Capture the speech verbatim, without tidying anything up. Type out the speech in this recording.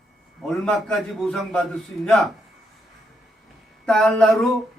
얼마까지 보상받을 수 있냐? 달러로.